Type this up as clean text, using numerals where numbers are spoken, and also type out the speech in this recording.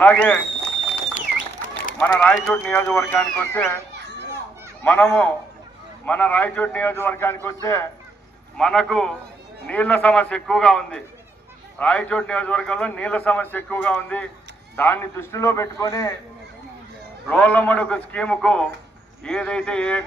అలాగే మన రాయచోటి నియోజకవర్గానికి వస్తే మన రాయచోటి నియోజకవర్గానికి వస్తే మనకు నీళ్ల సమస్య ఎక్కువగా ఉంది. రాయచోటి నియోజకవర్గంలో నీళ్ల సమస్య ఎక్కువగా ఉంది. దాన్ని దృష్టిలో పెట్టుకొని రోళ్లమడుగు స్కీముకు ఏదైతే ఏ